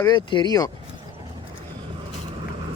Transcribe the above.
தெரியும்.